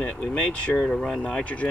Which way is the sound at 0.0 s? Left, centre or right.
Left.